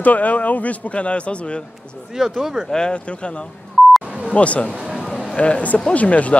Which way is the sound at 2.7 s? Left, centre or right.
Left.